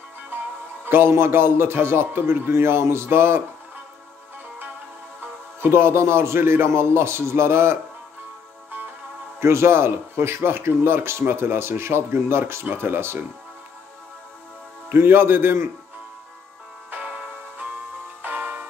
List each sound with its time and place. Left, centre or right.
0.3 s music: right
0.8 s a man's voice: right
5.6 s speech: right
9.4 s a man's voice: right
14.9 s a man's voice: right
16.9 s music: centre
18.2 s music: right